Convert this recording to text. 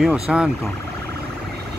Mío santo.